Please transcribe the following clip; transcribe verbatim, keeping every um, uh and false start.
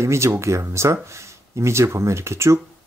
이미지 보기 하면서 이미지를 보면 이렇게 쭉.